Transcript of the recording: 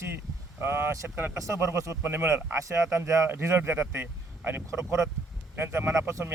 शेतकऱ्याला कसं भरघोस उत्पन्न मिळेल अशा त्यांचा रिझल्ट देतात ते आणि खरोखरच त्यांच्या मनापासून मी.